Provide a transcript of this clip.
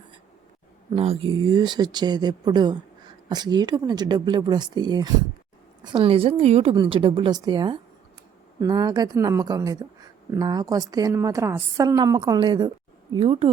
నాకు వ్యూస్ వచ్చేది ఎప్పుడు? అసలు యూట్యూబ్ నుంచి డబ్బులు ఎప్పుడు వస్తాయి? అసలు నిజంగా యూట్యూబ్ నుంచి డబ్బులు వస్తాయా? నాకైతే నమ్మకం లేదు. నాకు వస్తాయని మాత్రం అస్సలు నమ్మకం లేదు. యూట్యూబ్.